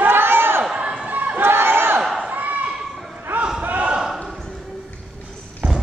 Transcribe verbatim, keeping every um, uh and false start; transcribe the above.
加油！加油！